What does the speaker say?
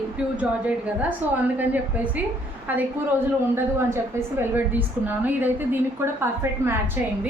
Pure georgette కదా, so అందుకని చెప్పేసి అది ఎక్కువ రోజులు ఉండదు అని చెప్పేసి వెల్వెట్ తీసుకున్నాను. ఇదైతే దీనికి కూడా పర్ఫెక్ట్ మ్యాచ్ అయింది.